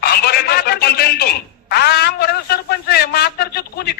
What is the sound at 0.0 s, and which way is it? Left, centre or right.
A man's voice, left.